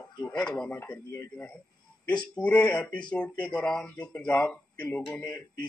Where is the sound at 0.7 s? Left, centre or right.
Left.